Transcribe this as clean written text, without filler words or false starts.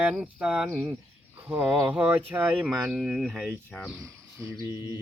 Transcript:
นสั้น ขอใช้มันให้ช่ำชีวี